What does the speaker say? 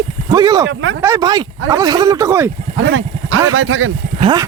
কই গেল? এই ভাই, আপনার সাথে লোকটা কই? আরে নাই, আরে ভাই থাকেন। হ্যাঁ।